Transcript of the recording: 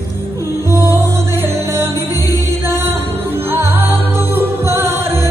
Modela mi vida a tu.